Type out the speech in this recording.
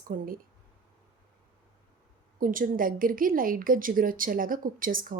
కొంచెం దగ్గరికి లైట్గా జిగురు వచ్చేలాగా కుక్ చేసుకోవాలి.